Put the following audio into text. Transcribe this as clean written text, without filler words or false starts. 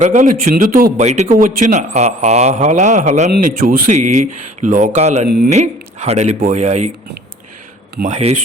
చిందుతూ బయటకు వచ్చిన ఆ ఆహలాహలాన్ని చూసి లోకాలన్నీ హడలిపోయాయి.